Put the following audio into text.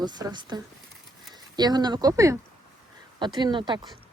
Росте. Я його не викопую, от він отак.